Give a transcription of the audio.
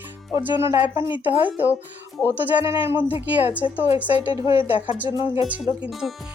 ওর জন্য ডাইপার নিতে হয়। তো ও তো জানে না এর মধ্যে কী আছে, তো এক্সাইটেড হয়ে দেখার জন্য গেছিলো, কিন্তু।